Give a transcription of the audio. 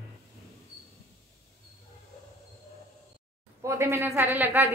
पौधे मैंने सारे लगा।